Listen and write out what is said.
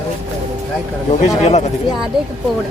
योगेश गेला का तिकडे? ते आले की.